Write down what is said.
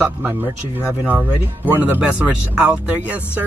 Shop my merch if you haven't already. One of the best merch out there, yes sir.